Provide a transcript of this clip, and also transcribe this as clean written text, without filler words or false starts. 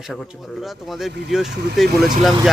আশা করছি ভালো লাগবে। তোমাদের ভিডিওর শুরুতেই বলেছিলাম যে।